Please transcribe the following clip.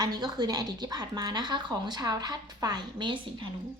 อันนี้ก็คือในอดีตที่ผ่านมานะคะ ของชาวธาตุไฟเมษสิงห์ธนู